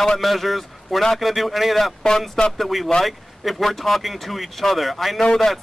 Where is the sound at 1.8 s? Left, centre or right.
Centre.